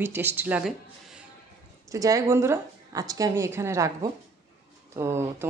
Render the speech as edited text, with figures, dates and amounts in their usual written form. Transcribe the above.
Tasty লাগে। তো যাই হোক বন্ধুরা, আজকে আমি এখানে রাখবো। তো।